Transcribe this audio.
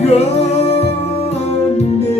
Grande.